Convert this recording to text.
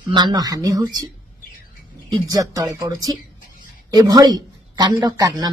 ମାନହାନି ହେଉଛି, ଇଜ୍ଜତ ତଳେ ପଡୁଛି। ଏଭଳି କାଣ୍ଡ କାରନାମା।